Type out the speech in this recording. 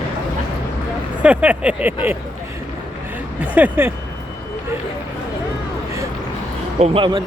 ผมว่ามัน